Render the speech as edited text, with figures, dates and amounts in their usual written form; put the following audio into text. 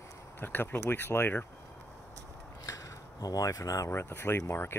A couple of weeks later, my wife and I were at the flea market.